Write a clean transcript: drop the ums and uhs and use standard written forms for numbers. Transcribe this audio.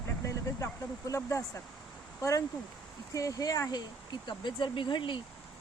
आपल्याकडे लगेच डॉक्टर उपलब्ध असतात. परंतु इथे हे आहे की तब्येत जर बिघडली.